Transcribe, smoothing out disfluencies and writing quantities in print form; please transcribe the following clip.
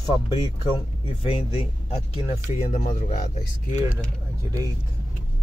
Fabricam e vendem aqui na feirinha da madrugada, à esquerda, à direita.